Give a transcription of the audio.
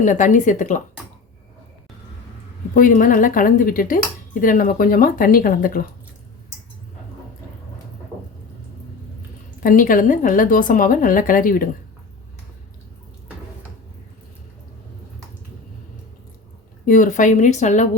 இந்த தண்ணி சேர்த்துக்கலாம். இப்போ இது மாதிரி நல்லா கலந்து விட்டுட்டு இதில் நம்ம கொஞ்சமாக தண்ணி கலந்துக்கலாம். தண்ணி கலந்து நல்லா தோசை மாவை நல்லா கிளறி விடுங்க. இது ஒரு 5 மினிட்ஸ் நல்லா.